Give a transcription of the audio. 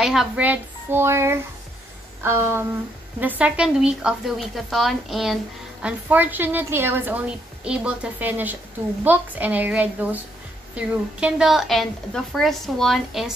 I have read for the second week of the Wikathon, and unfortunately I was only able to finish 2 books, and I read those through Kindle. And the first one is